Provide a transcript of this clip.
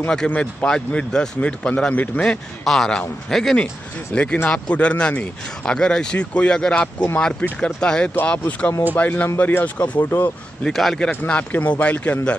कि मैं 5 minute, 10 minute, 15 minute में आ रहा हूँ, है कि नहीं? लेकिन आपको डरना नहीं। अगर ऐसी कोई अगर आपको मारपीट करता है तो आप उसका मोबाइल नंबर या उसका फ़ोटो निकाल के रखना आपके मोबाइल के अंदर।